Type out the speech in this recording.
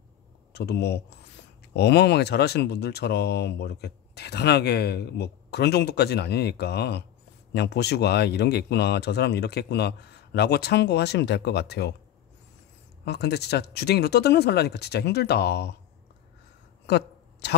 저도 뭐 어마어마하게 잘하시는 분들처럼 뭐 이렇게 대단하게 뭐 그런 정도까지는 아니니까 그냥 보시고 아 이런 게 있구나, 저 사람 이렇게 했구나 라고 참고하시면 될 것 같아요. 아 근데 진짜 주댕이로 떠들면서 하려니까 진짜 힘들다. 그러니까.